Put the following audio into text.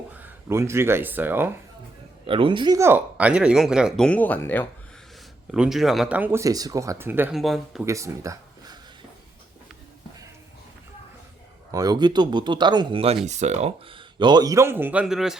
Laundry가 있어요. 아, laundry가 아니라 이건 그냥 놓은 것 같네요. Laundry가 아마 딴 곳에 있을 것 같은데 한번 보겠습니다. 여기 또 뭐 또 다른 공간이 있어요. 이런 공간들을.